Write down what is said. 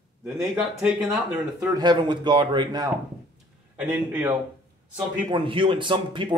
Then they got taken out and they're in the third heaven with God right now. And then, you know, some people are in human, some people